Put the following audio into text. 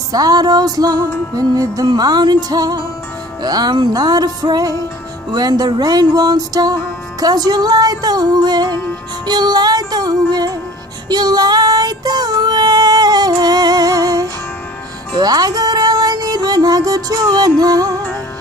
Shadows long beneath the mountain top. I'm not afraid when the rain won't stop. 'Cause you light the way, you light the way, you light the way. I got all I need when I got you and I.